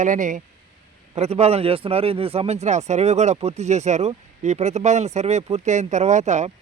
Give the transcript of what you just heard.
ప్రతిపాదన చేస్తున్నారు. ఇందుకు సంబంధించిన సర్వే కూడా పూర్తి చేశారు. ఈ ప్రతిపాదనల సర్వే పూర్తి అయిన తర్వాత